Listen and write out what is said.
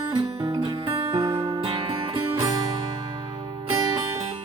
(no speech)